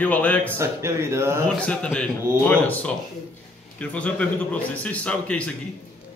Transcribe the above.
Aqui é o Alex. Aqui é o Irã. Monte Sertanejo. Olha só. Queria fazer uma pergunta para vocês. Vocês sabem o que é isso aqui?